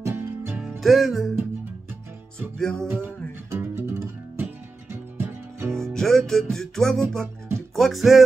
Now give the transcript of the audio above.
Tes nœuds sont bien venus. Je te tutoie, faut pas que tu crois que c'est.